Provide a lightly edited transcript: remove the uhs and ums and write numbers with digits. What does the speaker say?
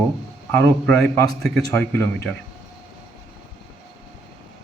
আরও প্রায় 5 থেকে 6 কিলোমিটার।